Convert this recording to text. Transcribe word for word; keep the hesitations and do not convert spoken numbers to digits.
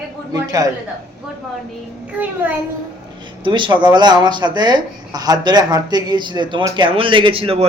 Good morning মিঠাই। বলে দাও। Good morning. Good morning. তুমি সকালবেলা আমার সাথে হাত ধরে হাঁটতে গিয়েছিলে, তোমার কেমন লেগেছিল বলো?